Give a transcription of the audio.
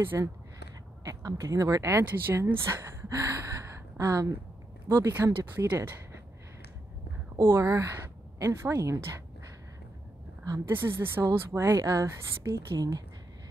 And I'm getting the word antigens, will become depleted or inflamed. This is the soul's way of speaking.